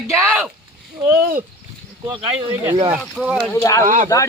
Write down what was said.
જાઓ. કોક આવ્યું એટલે.